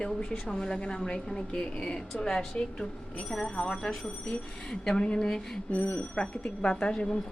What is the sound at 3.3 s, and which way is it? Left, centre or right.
A woman's voice, left.